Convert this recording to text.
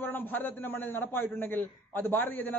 ഭരണം ഭാരതത്തിന്റെ മണ്ണിൽ നടപ്പായിട്ടുണ്ടെങ്കിൽ അത് ഭാരതീയ ജനതാ.